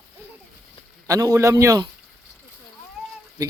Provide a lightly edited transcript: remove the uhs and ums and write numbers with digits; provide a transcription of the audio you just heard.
Ano ulam nyo?